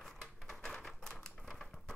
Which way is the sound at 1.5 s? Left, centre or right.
Centre.